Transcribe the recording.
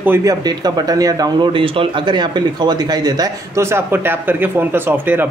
कोई भी अपडेट का बटन या डाउनलोड इंस्टॉल अगर यहाँ पे लिखा हुआ दिखाई देता है तो उसे आपको टैप करके फोन का सॉफ्टवेयर।